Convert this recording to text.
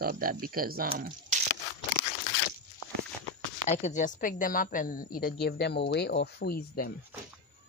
Stop that because I could just pick them up and either give them away or freeze them.